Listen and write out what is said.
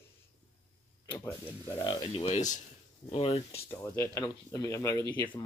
I'll probably edit that out anyways. Or just go with it. I mean, I'm not really here for